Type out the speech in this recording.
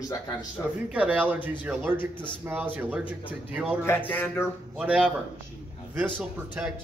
That kind of stuff. So if you've got allergies, you're allergic to smells, you're allergic to deodorants, pet dander, whatever, this will protect.